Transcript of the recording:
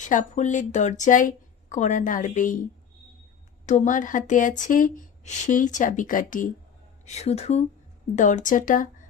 সাফল্যের দরজায় কড়া নাড়বেই। তোমার হাতে আছে সেই চাবিকাঠি, শুধু দরজাটা।